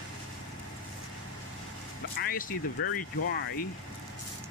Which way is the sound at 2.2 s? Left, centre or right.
Left.